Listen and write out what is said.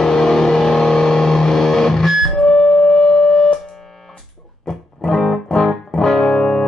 (no speech)